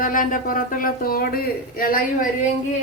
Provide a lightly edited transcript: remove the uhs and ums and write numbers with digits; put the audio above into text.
അതിന്റെ പുറത്തുള്ള തോട് ഇളകി വരുമെങ്കിൽ.